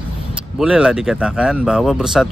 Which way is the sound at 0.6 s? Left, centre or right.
Centre.